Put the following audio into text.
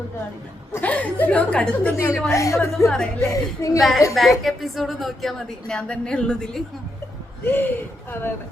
അയ്യോ, കടുത്ത തീരുമാനങ്ങളൊന്നും പറയല്ലേ. ബാക്ക് എപ്പിസോഡ് നോക്കിയാ മതി, ഞാൻ തന്നെ ഉള്ളതില്. അതെ.